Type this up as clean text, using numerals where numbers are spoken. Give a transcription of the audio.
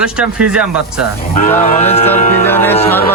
Holstein Friesian বাচ্চা। Holstein ফ্রিজিয়ানের ষাঁড়।